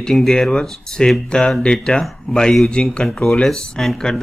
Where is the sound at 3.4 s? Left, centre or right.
Centre.